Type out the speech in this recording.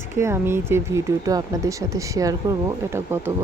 আজকে আমি যে ভিডিওটা আপনাদের সাথে শেয়ার করব, এটা গত